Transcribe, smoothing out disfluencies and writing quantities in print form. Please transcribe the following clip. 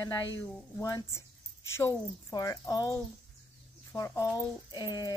And I want show for all.